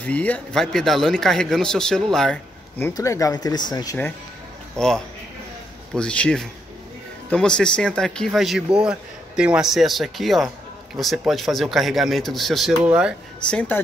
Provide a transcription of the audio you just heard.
Vai pedalando e carregando o seu celular. Muito legal, interessante, né? Ó, positivo. Então você senta aqui, vai de boa, tem um acesso aqui, ó, que você pode fazer o carregamento do seu celular sentadinho.